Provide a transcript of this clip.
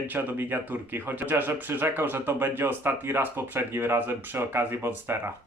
Do miniaturki, chociaż że przyrzekał, że to będzie ostatni raz poprzednim razem przy okazji Monstera.